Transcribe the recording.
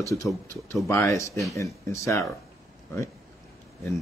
To Tobias and Sarah, right? And